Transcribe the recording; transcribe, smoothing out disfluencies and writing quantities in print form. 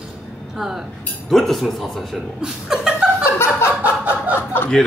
はい。どうやってストレス発散してんの？家で。